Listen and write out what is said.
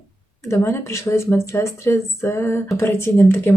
До мене прийшли з медсестри з операційним таким.